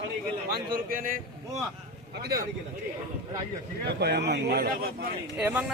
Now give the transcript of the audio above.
500 રૂપિયા ને આપી દો. એમાં.